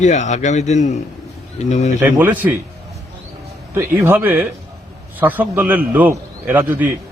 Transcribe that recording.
আগামী দিন এটাই বলেছি। তো এইভাবে শাসক দলের লোক এরা যদি